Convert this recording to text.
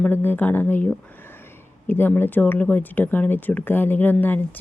നമ്മളിങ്ങനെ കാണാൻ കഴിയും. ഇത് നമ്മൾ ചോറിൽ കുഴച്ചിട്ടൊക്കെയാണ് വെച്ച് കൊടുക്കുക. അല്ലെങ്കിൽ ഒന്ന് നനച്ച്.